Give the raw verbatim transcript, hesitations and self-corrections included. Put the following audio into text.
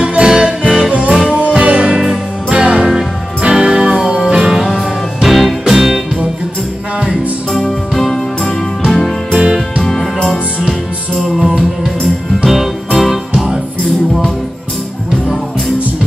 They never would. But now I look at the night, and it don't seem so lonely. I feel you up with only two.